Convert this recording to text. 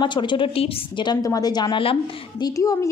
ছোটো ছোটো টিপস যেটা আমি তোমাদের জানালাম। দ্বিতীয় আমি।